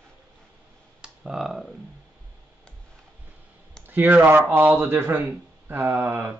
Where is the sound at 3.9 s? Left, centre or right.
Right.